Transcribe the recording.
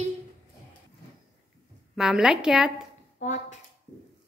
Mamlakat. Ot.